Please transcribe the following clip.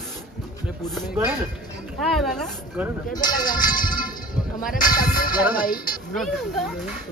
हाँ बाबा, कैसा लगा? हमारे में सब मिलता है भाई।